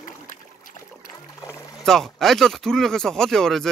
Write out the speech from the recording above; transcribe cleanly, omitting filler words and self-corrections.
За, аль болох түрүүнийхээс хол яваарай.